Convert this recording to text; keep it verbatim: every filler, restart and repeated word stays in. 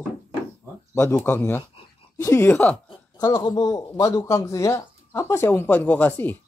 Hah? Badukangnya. Iya. Kalau kau mau badukang saja, apa sih umpan kau kasih?